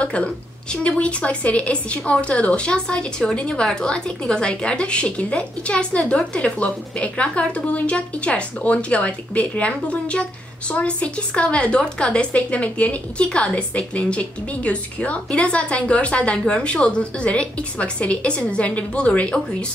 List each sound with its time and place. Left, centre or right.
0.0 s a woman's voice: centre